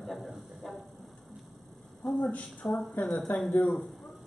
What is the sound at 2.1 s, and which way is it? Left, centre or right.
Speech, left.